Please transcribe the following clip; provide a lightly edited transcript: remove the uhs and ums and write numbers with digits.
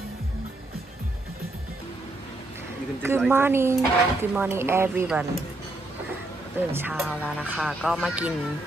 Good morning, good morning everyone. ตื่นเช้าแล้วนะคะ ก็มากิน